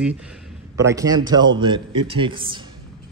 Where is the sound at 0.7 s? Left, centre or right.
Centre.